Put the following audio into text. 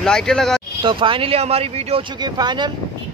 लाइटें लगा। तो फाइनली हमारी वीडियो हो चुकी है फाइनल।